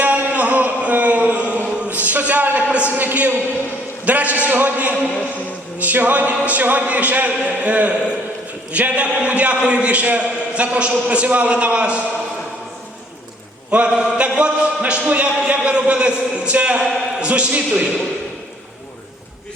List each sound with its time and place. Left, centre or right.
0.0 s a sound: right
5.8 s a capella: right
6.3 s a man's voice: right
13.7 s a man's voice: right